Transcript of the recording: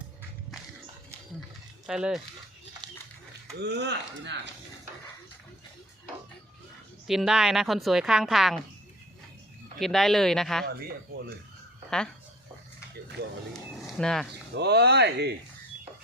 ไปเลย เออนี่น่า กินได้นะ คนสวยข้างทาง กินได้เลยนะคะ มะลิโคเลย ฮะ เก็บดอกมะลิ น่ะ โอ้ย